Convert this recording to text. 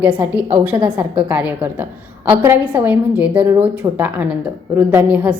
आरोग्यासाठी औषधासारखं कार्य करतं. 11वी सवय म्हणजे दररोज छोटा आनंद. वृद्धांनी.